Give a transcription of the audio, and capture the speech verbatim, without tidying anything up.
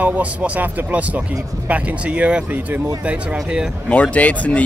What's, what's after Bloodstock? Are you back into Europe? Are you doing more dates around here? More dates in the